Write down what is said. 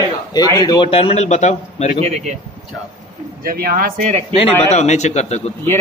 एक मिनट, वो टर्मिनल बताओ मेरे को। ये देखिए, जब यहाँ से नहीं, बताओ, मैं चेक करता हूँ। ये।